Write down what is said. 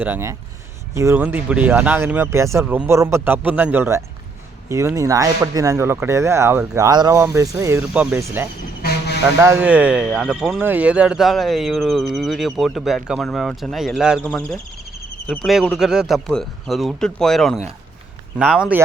இருக்கிறாங்க. இவர் வந்து இப்படி அநாகரிகமாக பேசுகிறது ரொம்ப ரொம்ப தப்புன்னு தான் சொல்கிறேன். இது வந்து நியாயப்படுத்தி நான் சொல்ல கிடையாது. அவருக்கு ஆதரவாகவும் பேசல, எதிர்ப்பாகவும் பேசலை. ரெண்டாவது, அந்த பொண்ணு எது எடுத்தாலும் இவர் வீடியோ போட்டு பேட் கமெண்ட் சொன்னால் எல்லாருக்கும் வந்து ரிப்ளை கொடுக்குறதே தப்பு. அது விட்டுட்டு போயிடணுங்க. நான் வந்து.